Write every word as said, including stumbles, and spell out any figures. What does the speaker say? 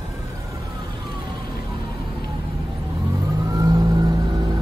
(no speech)